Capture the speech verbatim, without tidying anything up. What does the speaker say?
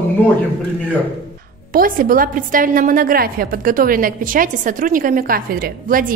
Многим пример. После была представлена монография, подготовленная к печати сотрудниками кафедры Владимиром.